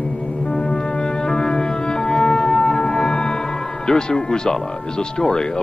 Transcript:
Dersu Uzala is a story of